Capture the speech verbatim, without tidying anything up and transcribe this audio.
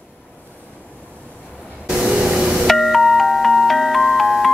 (no speech)